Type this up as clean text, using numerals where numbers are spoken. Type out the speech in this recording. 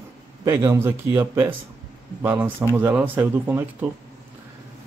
Pegamos aqui a peça, balançamos ela, ela saiu do conector.